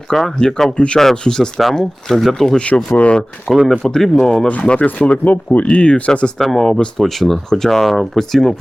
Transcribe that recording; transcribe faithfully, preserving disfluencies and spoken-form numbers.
Яка включає всю систему для того, щоб е, коли не потрібно, наж- натиснули кнопку, і вся система обесточена, хоча постійно.